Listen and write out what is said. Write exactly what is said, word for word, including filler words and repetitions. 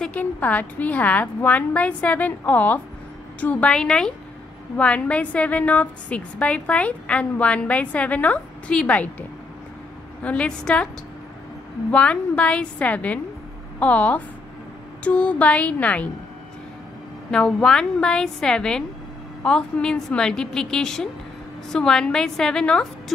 Second part we have one by seven of two by nine, one by seven of six by five and one by seven of three by ten. Now let's start. one by seven of two by nine. Now one by seven of means multiplication. So one by seven of two.